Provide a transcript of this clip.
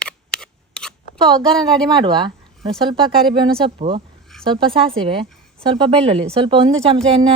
ಸ್ವಲ್ಪ ಒಗ್ಗರಣೆ ರೆಡಿ ಮಾಡುವ. ಸ್ವಲ್ಪ ಕರಿಬೇವಿನ ಸೊಪ್ಪು, ಸ್ವಲ್ಪ ಸಾಸಿವೆ, ಸ್ವಲ್ಪ ಬೆಳ್ಳುಳ್ಳಿ, ಸ್ವಲ್ಪ 1 ಚಮಚ ಎಣ್ಣೆ.